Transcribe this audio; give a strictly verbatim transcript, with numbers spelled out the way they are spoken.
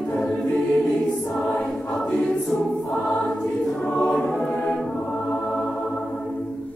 Will ich sein, hab dir zum Feind die Treue mein.